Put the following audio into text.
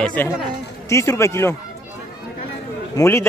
कैसे है? 30 रुपये किलो। मूली।